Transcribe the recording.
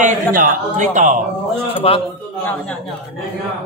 Nya cerita. Siapa?